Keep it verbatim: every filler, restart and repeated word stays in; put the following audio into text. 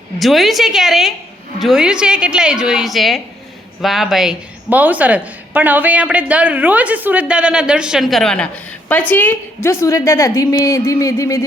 જોયું છે ક્યારે? જોયું છે? કેટલાય જોયું છે? વાહ ભાઈ, બહુ સરસ. પણ હવે આપણે દરરોજ સૂરજ દાદાના દર્શન કરવાના. પછી જો સૂરજ દાદા ધીમે ધીમે ધીમે.